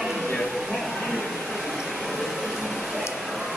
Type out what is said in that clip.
Yeah.